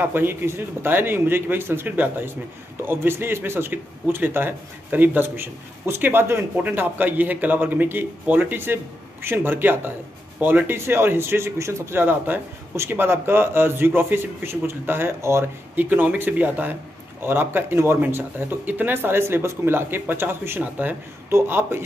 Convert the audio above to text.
आप कहेंगे किसी ने तो बताया नहीं मुझे कि भाई संस्कृत भी आता है इसमें, तो ऑब्वियसली इसमें संस्कृत पूछ लेता है करीब 10 क्वेश्चन। उसके बाद जो इंपॉर्टेंट आपका ये है कला वर्ग में कि पॉलिटी से क्वेश्चन भर के आता है, पॉलिटी से और हिस्ट्री से क्वेश्चन सबसे ज़्यादा आता है। उसके बाद आपका जियोग्राफी से भी क्वेश्चन पूछ लेता है और इकोनॉमिक्स से भी आता है और आपका इन्वायरमेंट से आता है। तो इतने सारे सिलेबस को मिला के 50 क्वेश्चन आता है। तो आप